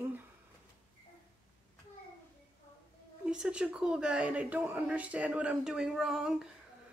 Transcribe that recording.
He's such a cool guy and I don't understand what I'm doing wrong.